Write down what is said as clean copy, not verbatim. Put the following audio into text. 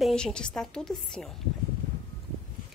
Bem, gente, está tudo assim, ó.